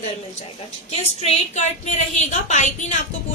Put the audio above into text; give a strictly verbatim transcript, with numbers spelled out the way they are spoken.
मिल जाएगा, ठीक है। स्ट्रेट कट में रहेगा, पाइपिंग आपको।